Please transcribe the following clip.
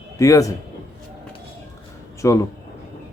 ঠিক আছে, চলো।